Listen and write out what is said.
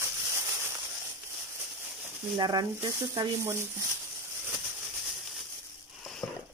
Y la ranita esta está bien bonita.